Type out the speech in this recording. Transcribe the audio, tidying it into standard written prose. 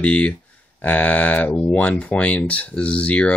At 1.0.